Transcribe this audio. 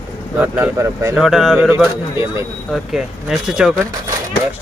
140 రూపాయలు. 140 రూపాయలు పడుతుంది. Okay, next choker. Next.